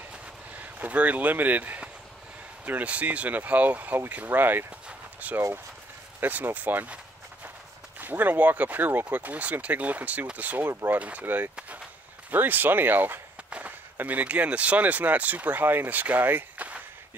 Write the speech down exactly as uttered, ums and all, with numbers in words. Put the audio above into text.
We're very limited during the season of how, how we can ride, so that's no fun. We're gonna walk up here real quick. We're just gonna take a look and see what the solar brought in today. Very sunny out. I mean, again, the sun is not super high in the sky.